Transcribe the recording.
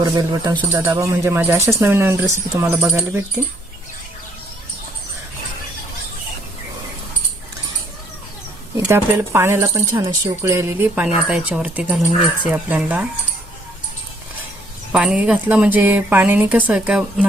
Bell button सुद्धा दाबा, म्हणजे माझ्या अशाच नवीन नवीन रेसिपी तुम्हाला बघायला भेटतील. इथे आपल्याला पाण्याला पण छान अशी उकळी आलेली. पाणी आता याच्यावरती घालून घ्यायचे आपल्याला. पाणी घातलं म्हणजे पाण्याने कसं का.